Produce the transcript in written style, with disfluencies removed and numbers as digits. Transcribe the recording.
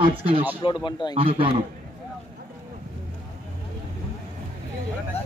Arts College upload பண்ணிட்டாங்க. Arakkonam.